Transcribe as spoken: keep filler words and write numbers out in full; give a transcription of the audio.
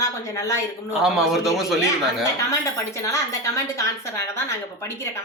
கொஞ்சம் நல்லா இருக்கும்னு ஆமா, ஒருத்தவங்க சொல்லியிருந்தாங்க. அந்த கமெண்ட்டை படிச்சனால அந்த கமெண்ட்டுக்கு ஆன்சராக தான் நாங்க இப்ப படிக்கிற.